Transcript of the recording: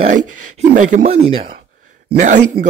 He making money now. Now he can go.